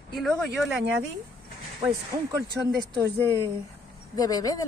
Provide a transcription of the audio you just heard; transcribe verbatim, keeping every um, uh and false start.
Y luego yo le añadí pues un colchón de estos de, de bebé de